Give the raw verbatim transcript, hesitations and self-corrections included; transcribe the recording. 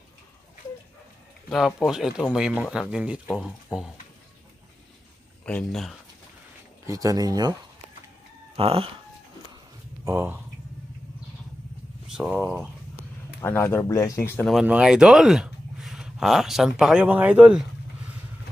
Tapos, ito, may mga anak din dito. Oh, oh. Ayan na. Kita ninyo? Ha? Oh. So, another blessings na naman mga idol. Ha? Saan pa kayo mga idol?